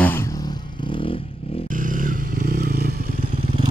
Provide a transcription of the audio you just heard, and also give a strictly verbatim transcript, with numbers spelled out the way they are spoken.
(no speech)